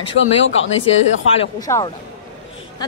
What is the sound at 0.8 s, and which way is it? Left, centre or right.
Speech, left.